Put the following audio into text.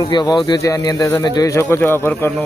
રૂપિયા ભાવ થયો છે. આની અંદર તમે જોઈ શકો છો આ પ્રકારનું.